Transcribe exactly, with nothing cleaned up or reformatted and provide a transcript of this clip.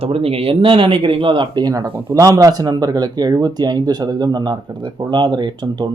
மற்றபடி நீங்கள் என்ன நினைக்கிறீங்களோ அது அப்படியே நடக்கும். துலாம் ராசி நண்பர்களுக்கு எழுபத்தி ஐந்து சதவீதம் நல்லா இருக்கிறது. பொருளாதார ஏற்றம்.